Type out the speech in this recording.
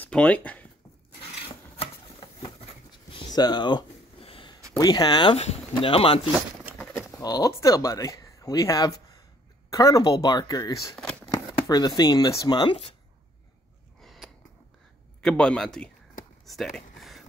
Point. So we have, now Monty, hold still, buddy. We have Carnival Barkers for the theme this month. Good boy, Monty. Stay.